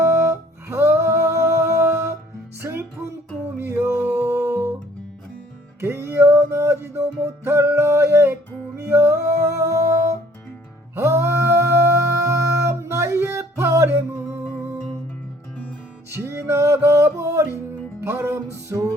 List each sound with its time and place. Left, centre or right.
0.0 s music: right
5.8 s music: right
10.9 s a sound: right
16.1 s music: right